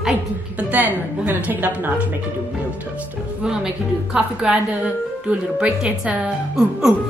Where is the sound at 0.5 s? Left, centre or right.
Right.